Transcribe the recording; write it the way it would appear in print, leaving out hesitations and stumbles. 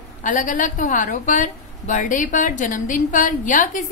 अलग अलग त्योहारों पर, बर्थडे पर, जन्मदिन पर या किसी।